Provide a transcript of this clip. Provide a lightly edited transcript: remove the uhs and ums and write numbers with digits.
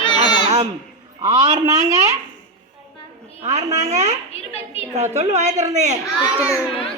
அகலம். ஆறுனாங்க ஆறுனாங்க சொல்லு, வாய திறந்து.